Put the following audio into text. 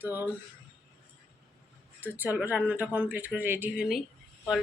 তো তো চলো রান্নাটা কমপ্লিট করে রেডি হয়ে নিই।